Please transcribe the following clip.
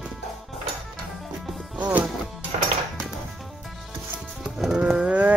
โอ้ย เอ้